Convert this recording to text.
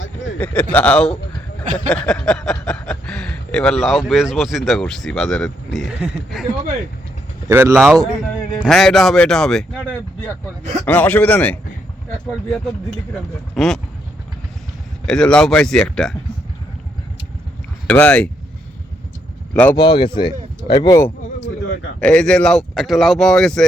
লাউ এবার লাউ বেচবো চিন্তা করছি বাজারে নিয়ে। এবার লাউ, হ্যাঁ এটা হবে, এটা হবে, না অসুবিধা নেই। এই যে লাউ পাইছি একটা। ভাই লাউ পাওয়া গেছে ভাইপো, এই যে লাউ, একটা লাউ পাওয়া গেছে।